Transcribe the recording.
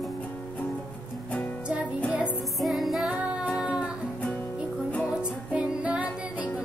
Ya viví esta escena y con mucha pena te digo.